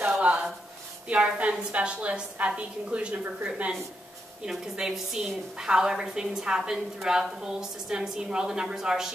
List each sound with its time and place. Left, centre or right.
0.2 s a sound: centre
1.0 s a woman's voice: centre
4.5 s a woman's voice: centre